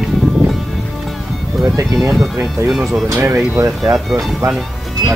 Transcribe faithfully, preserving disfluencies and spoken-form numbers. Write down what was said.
Probete quinientos treinta y uno sobre nueve, hijo de Teatro de Silvania.